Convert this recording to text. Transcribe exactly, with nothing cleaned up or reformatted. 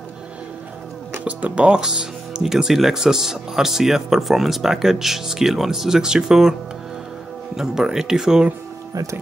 What's the box? You can see Lexus R C F Performance Package, scale one is to sixty-four, number eighty-four, I think.